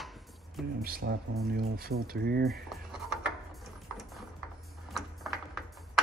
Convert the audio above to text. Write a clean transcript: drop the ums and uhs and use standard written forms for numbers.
I'm slapping on the old filter here.